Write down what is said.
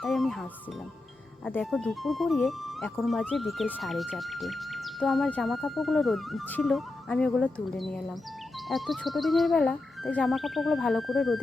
তাই আমি হাসছিলাম। আর দেখো দুপুর গড়িয়ে এখন বাজে বিকেল 4:30। তো আমার জামা কাপড়গুলো রোদ ছিল, আমি ওগুলো তুলে নিয়ে এলাম। এত ছোটো দিনের বেলা, তাই জামা কাপড়গুলো ভালো করে রোদে।